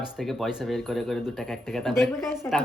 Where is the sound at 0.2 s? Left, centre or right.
Centre.